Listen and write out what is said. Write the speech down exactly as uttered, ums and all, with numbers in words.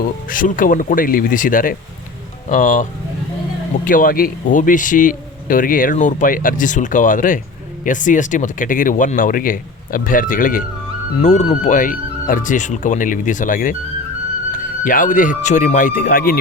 ಶುಲ್ಕವನ್ನು ಕೂಡ ಇಲ್ಲಿ ವಿಧಿಸಿದ್ದಾರೆ. ಆ, ಮುಖ್ಯವಾಗಿ O B C ಅವರಿಗೆ ಎರಡು ನೂರು ರೂಪಾಯಿ ಅರ್ಜಿ ಶುಲ್ಕವಾದರೆ, S C, S T ಮತ್ತು ಕೆಟಗರಿ ಒನ್ ಅವರಿಗೆ ಅಭ್ಯರ್ಥಿಗಳಿಗೆ ನೂರು ರೂಪಾಯಿ ಅರ್ಜಿ ಶುಲ್ಕವನ್ನು ಇಲ್ಲಿ ವಿಧಿಸಲಾಗಿದೆ. ಯಾವುದೇ ಹೆಚ್ಚುವರಿ ಮಾಹಿತಿಗಾಗಿ.